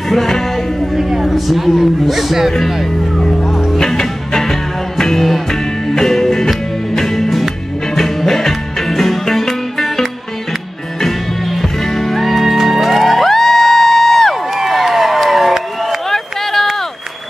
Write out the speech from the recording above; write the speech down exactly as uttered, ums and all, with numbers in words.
Fly to the sun.